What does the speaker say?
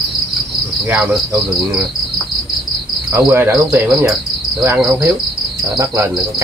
Rau nữa, rau rừng nữa. Ở quê đã tốn tiền lắm nha, đồ ăn không thiếu. Đó, bắt lên là có.